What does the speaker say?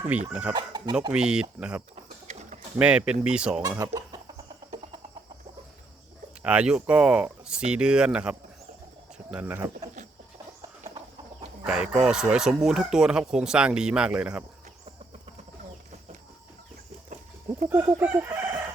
หวีดนะครับ นกหวีดนะครับ แม่เป็น B2 นะครับ อายุก็ 4 เดือนนะครับ ชุดนั้นนะครับ ไก่ก็สวยสมบูรณ์ทุกตัวนะครับ โครงสร้างดีมากเลยนะครับ